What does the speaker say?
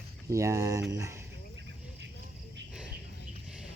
Yan.